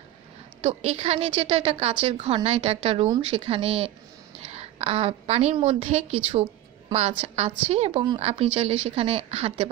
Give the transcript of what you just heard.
তো এখানে যেটা, এটা কাচের ঘর না, এটা একটা রুম। সেখানে পানির মধ্যে কিছু মাছ আছে এবং আপনি চাইলে সেখানে হাঁটতে।